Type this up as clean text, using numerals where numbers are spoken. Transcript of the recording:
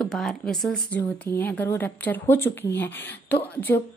बार vessels जो होती हैं अगर वो रप्चर हो चुकी हैं तो जो